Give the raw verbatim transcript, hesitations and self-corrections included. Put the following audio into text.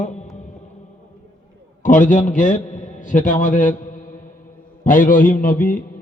Curzon gate, সেটা আমাদের ভাই রহিম নবী।